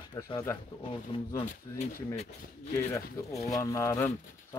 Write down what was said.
Rəşadətli ordumuzun, sizin kimi qeyrətli oğlanların.